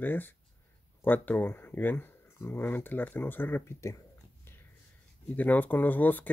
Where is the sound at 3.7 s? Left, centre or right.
Left.